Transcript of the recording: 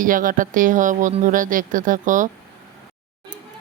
জায়গাটাতেই হয় বন্ধুরা, দেখতে থাকো।